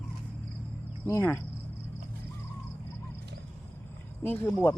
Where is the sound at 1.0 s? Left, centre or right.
Left.